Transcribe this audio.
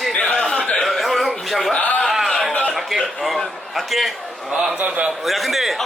네, 아닙니다. 형 무시한 거야? 아, 갈게. 갈게. 아, 감사합니다. 야, 근데.